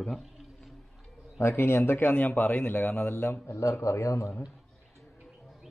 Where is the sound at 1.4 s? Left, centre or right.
Left.